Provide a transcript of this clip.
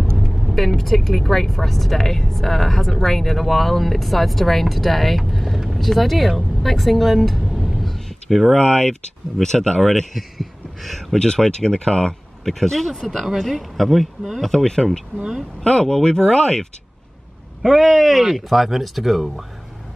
Been particularly great for us today. It hasn't rained in a while and it decides to rain today, which is ideal. Thanks, England. We've arrived. We said that already. We're just waiting in the car because... We haven't said that already. Have we? No. I thought we filmed. No. Oh, well, we've arrived. Hooray! Right. 5 minutes to go.